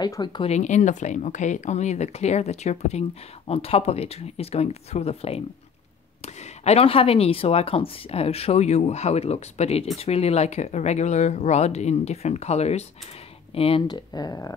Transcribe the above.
Dichroic coating in the flame, okay? Only the clear that you're putting on top of it is going through the flame. I don't have any, so I can't show you how it looks, but it's really like a regular rod in different colors. And